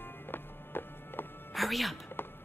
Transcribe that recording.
Hurry up.